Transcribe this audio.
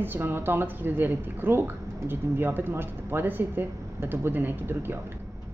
Će vam automatski dodeliti krug, međutim vi opet možete da podesite da to bude neki drugi oblik.